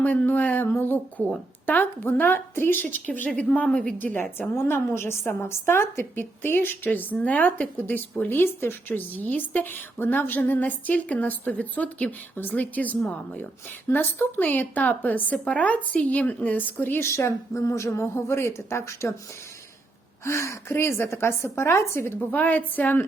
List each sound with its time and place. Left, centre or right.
0.0 s a woman's voice: left
3.1 s a woman's voice: left
17.0 s a woman's voice: left
20.2 s a woman's voice: left
22.3 s a woman's voice: left